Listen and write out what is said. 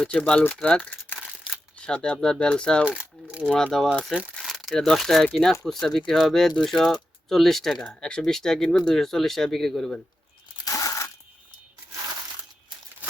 হচ্ছে বালুর ট্রাক, সাথে আপনার বেলসা ওড়া দেওয়া আছে। এটা 10 টাকা কিনা, খুচরা বিক্রি হবে 240 টাকা। 120 টাকা কিনবেন, 240 টাকা বিক্রি করবেন।